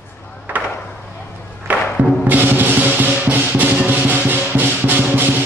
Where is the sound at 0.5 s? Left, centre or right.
Right.